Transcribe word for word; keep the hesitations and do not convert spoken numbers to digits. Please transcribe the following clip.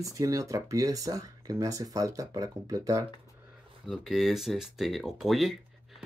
Tiene otra pieza que me hace falta para completar lo que es este Okoye.